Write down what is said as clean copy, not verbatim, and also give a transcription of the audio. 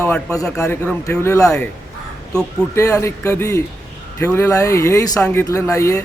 वाटपाचा कार्यक्रम ठेवलेला आहे, तो कुठे आणि कधी ठेवलेला आहे हेही सांगितलं नाही आहे.